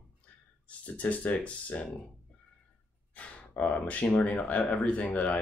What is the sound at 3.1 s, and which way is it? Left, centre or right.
Speech, left.